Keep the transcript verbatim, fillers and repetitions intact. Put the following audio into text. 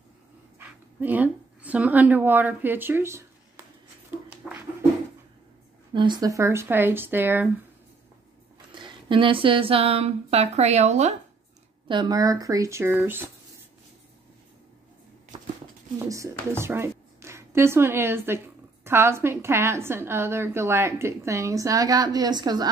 And some underwater pictures. That's the first page there. And this is um, by Crayola, the Mercreatures. Just set this right. This one is the Cosmic Cats and Other Galactic Things. Now I got this because